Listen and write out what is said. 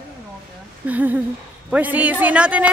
Pues sí, si no tenés.